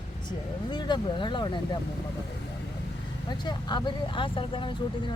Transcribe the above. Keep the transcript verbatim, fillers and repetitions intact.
ചെവിയുടെ ബഹളമാണ് എന്റെ അമ്മൂമ്മ പറയുന്നതെന്ന് പറഞ്ഞു. പക്ഷേ അവർ ആ സ്ഥലത്ത് അങ്ങനെ ഷൂട്ടിങ്ങിന്.